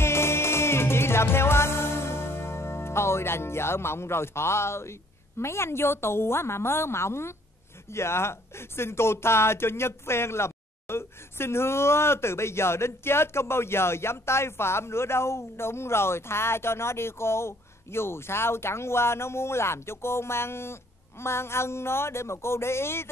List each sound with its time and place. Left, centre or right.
0.0 s music: left
5.4 s speech: left